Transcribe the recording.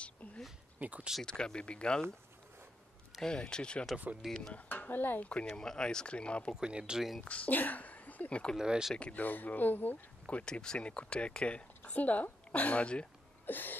Ni kutreat ka baby girl. Hey, I treat you hata for dinner. Walai. Kwenye ma ice cream hapo, kwenye drinks. Nikuleweshe kidogo. Kwa tipsy nikuteke. Sindo? Unaonaje?